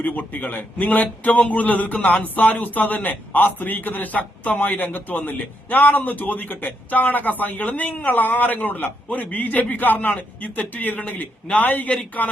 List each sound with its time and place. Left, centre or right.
0.0 s a man's voice: left